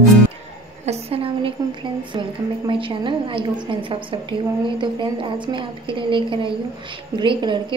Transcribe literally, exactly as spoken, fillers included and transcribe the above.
अस्सलाम वालेकुम friends, welcome back my channel. I hope friends आप सब ठीक होंगे। तो फ्रेंड्स आज मैं आपके लिए लेकर आई हूँ ग्रे कलर के।